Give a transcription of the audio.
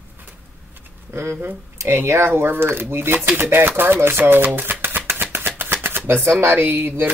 And yeah, whoever, we did see the bad karma, so, but somebody literally.